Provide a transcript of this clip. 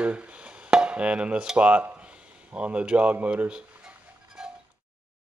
And in this spot on the jog motors.